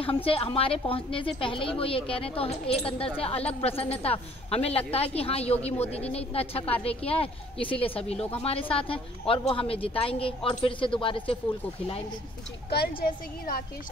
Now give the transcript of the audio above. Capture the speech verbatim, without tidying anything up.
हमसे हमारे पहुंचने से पहले ही वो ये कह रहे हैं, तो एक अंदर से अलग प्रसन्नता हमें लगता है कि हाँ, योगी मोदी जी ने इतना अच्छा कार्य किया है, इसीलिए सभी लोग हमारे साथ हैं और वो हमें जिताएंगे और फिर से दोबारा से फूल को खिलाएंगे। जी, कल जैसे कि राकेश।